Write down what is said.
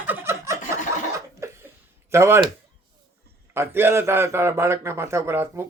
ધવલ, અત્યારે તારે તારા બાળકના માથા ઉપર હાથ મૂક.